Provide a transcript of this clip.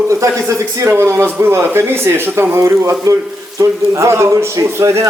Так и зафиксировано у нас было комиссией, что там, говорю, от 0,2 до 0,6.